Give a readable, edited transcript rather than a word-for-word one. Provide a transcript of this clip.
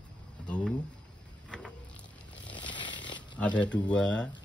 Satu, ada dua.